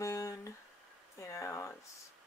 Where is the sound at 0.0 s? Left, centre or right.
Left.